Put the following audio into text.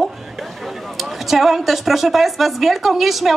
Chciałam też, proszę Państwa, z wielką nieśmiałością.